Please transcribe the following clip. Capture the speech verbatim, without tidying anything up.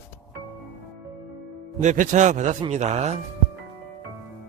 네, 배차 받았습니다.